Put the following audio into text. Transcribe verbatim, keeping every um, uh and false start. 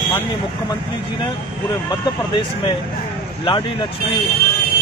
माननीय मुख्यमंत्री जी ने पूरे मध्य प्रदेश में लाडली लक्ष्मी।